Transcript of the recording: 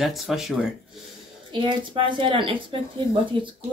That's for sure. Yeah, it's spicier than expected, but it's good.